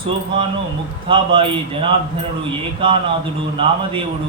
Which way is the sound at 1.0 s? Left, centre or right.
Centre.